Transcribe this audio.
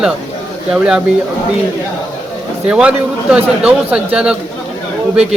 त्यावेळी आम्ही अगदी सेवानिवृत्त असे 9 संचालक उभे केले.